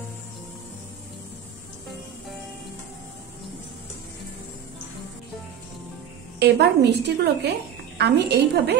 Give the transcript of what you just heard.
এবার মিষ্টিগুলোকে আমি এইভাবে